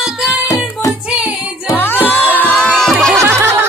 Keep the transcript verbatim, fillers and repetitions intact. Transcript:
कर मुझे जगाए।